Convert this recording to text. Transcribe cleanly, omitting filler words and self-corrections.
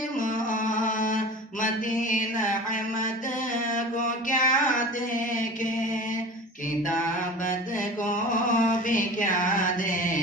Mohammedan Ahmad को क्या देखे, किताबत को भी क्या देखे।